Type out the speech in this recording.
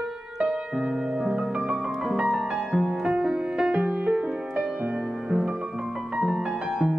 (no speech)